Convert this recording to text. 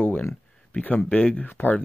And become big part of